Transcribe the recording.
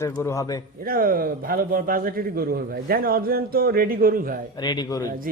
গরু হবে? এটা ভালো বাজেটেরই গরু হবে ভাই, জান অরিজিনাল তো রেডি গরু ভাই। রেডি গরু। জি।